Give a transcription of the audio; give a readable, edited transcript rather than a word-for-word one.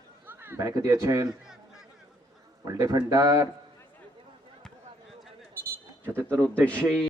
ব্যাকে দিয়েছেন ডিফেন্ডার সতীর্থের উদ্দেশ্যে।